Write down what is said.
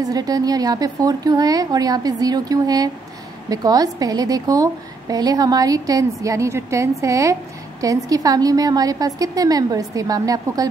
Is written here. यहाँ पे 4 क्यों है और यहाँ पे 0 क्यों है? Because पहले देखो, पहले हमारी टेंस यानी जो टेंस है, टेंस की फैमिली में हमारे पास कितने मेंबर्स थे? मैम ने आपको कल।